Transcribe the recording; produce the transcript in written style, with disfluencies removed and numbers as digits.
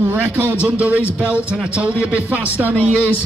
Records under his belt, and I told you he'd be fast, and he is.